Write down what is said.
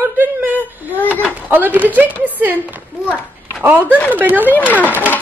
Gördün mü? Gördüm. Alabilecek misin? Bu. Aldın mı? Ben alayım mı?